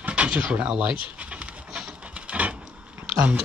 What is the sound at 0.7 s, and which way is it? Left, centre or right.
Dog, right.